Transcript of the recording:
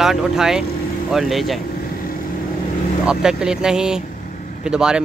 Plant उठाएं और ले जाएं। तो अब तक के लिए इतना ही, फिर दोबारा।